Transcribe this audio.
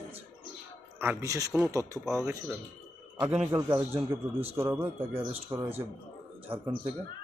আর বিশেষ কোনো তথ্য পাওয়া গেছে দাদা? আগামীকালকে আরেকজনকে প্রডিউস করা হবে, তাকে অ্যারেস্ট করা হয়েছে ঝাড়খণ্ড থেকে।